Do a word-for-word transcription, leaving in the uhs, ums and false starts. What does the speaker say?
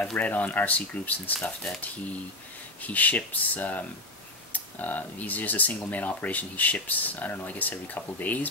I've read on R C groups and stuff that he he ships, um, uh, he's just a single man operation. He ships, I don't know, I guess every couple days.